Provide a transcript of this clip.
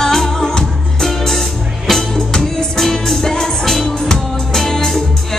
It's been best to forget.